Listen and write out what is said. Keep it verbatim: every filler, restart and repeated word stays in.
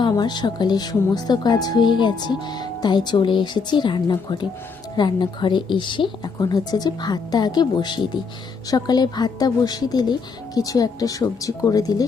আমার সকালের সমস্ত কাজ হয়ে গেছে, তাই চলে এসেছি রান্নাঘরে। রান্নাঘরে এসে এখন হচ্ছে যে ভাতটা আগে বসিয়ে দিই। সকালে ভাতটা বসিয়ে দিলে কিছু একটা সবজি করে দিলে।